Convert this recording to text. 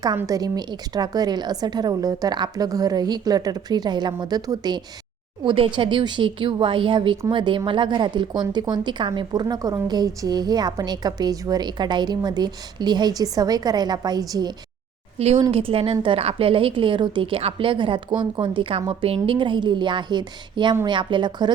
काम तरी मी एक्स्ट्रा करेल असं ठरवलं तर आपलं घरही क्लटर फ्री राहायला मदत होते. उद्याच्या दिवशी किंवा ह्या वीकमध्ये मला घरातील कोणती कोणती कामे पूर्ण करून घ्यायची हे आपण एका पेजवर, एका डायरीमध्ये लिहायची सवय करायला पाहिजे. लिहून घेतल्यानंतर आपल्यालाही क्लिअर होते की आपल्या घरात कोणकोणती कामं पेंडिंग राहिलेली आहेत. यामुळे आपल्याला खरंच.